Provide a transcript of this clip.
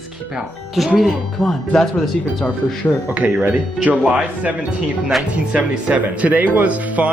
Keep out. Just read it, come on. That's where the secrets are for sure. Okay, you ready? July 17th, 1977. Today was fun.